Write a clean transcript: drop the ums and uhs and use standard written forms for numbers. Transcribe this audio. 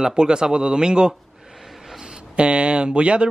La Pulga Sábado Domingo. And well, yeah, they're